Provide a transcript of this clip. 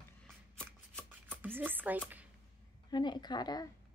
Is this like Hana Ikada?